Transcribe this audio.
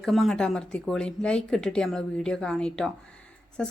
അങ്ങോട്ട് അമർത്തിക്കോളിയും. ലൈക്ക് ഇട്ടിട്ട് നമ്മൾ വീഡിയോ കാണിട്ടോ.